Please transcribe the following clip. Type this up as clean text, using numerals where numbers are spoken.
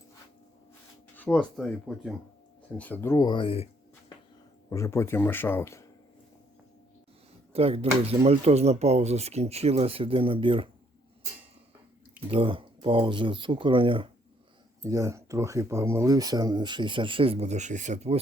Шоста і потім 72 і вже потім mash out. Так, друзі, мальтозна пауза скінчилась, іде набір до паузи цукрення. Я трохи помилився, 66 буде 68.